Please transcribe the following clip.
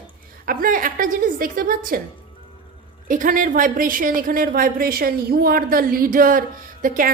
আপনারা একটা জিনিস দেখতে পাচ্ছেন, এখানের ভাইব্রেশন, এখানের vibration, you are the leader, the.